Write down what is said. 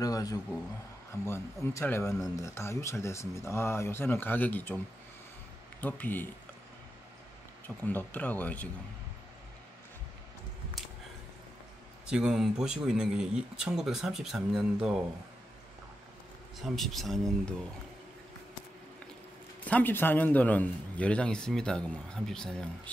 그래가지고 한번 응찰 해봤는데 다 유찰됐습니다. 아, 요새는 가격이 좀 높이 조금 높더라고요. 지금 보시고 있는 게 1933년도, 34년도, 34년도는 여러 장 있습니다. 뭐 34장.